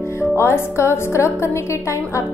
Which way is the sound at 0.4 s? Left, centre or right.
Left.